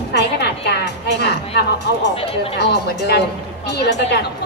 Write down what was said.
ไซส์ขนาดกลางใช่ค่ะทำเอาออกเหมือนเดิมค่ะ เอาออกเหมือนเดิม ดันบี้แล้วก็ดัน